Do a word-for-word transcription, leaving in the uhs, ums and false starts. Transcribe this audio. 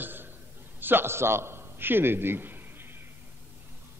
Saqsa, x'inhi din?